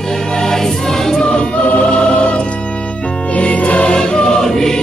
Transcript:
The right hand of God, in the glory.